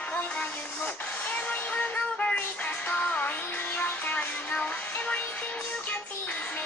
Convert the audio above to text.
I tell you more. Everyone over is a story. I tell you now. Everything you can see is.